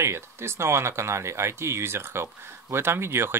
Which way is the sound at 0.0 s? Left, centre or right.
Right.